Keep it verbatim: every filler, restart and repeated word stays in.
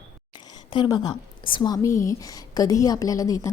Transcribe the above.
तर बघा, स्वामी कधीही आपल्याला देताना.